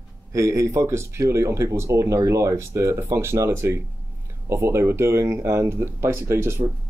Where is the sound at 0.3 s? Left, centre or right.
Right.